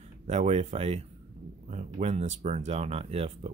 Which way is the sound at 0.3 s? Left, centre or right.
Right.